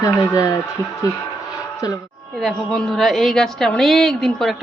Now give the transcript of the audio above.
হয়ে যায়, ঠিক ঠিক। চলো, এই দেখো বন্ধুরা, এই গাছটা অনেক দিন পর একটা।